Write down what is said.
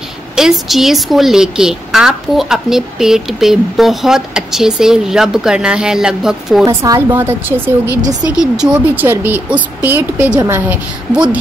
इस चीज़ को लेके आपको अपने पेट पे बहुत अच्छे से रब करना है, लगभग 4 मसाज बहुत अच्छे से होगी, जिससे कि जो भी चर्बी उस पेट पे जमा है वो।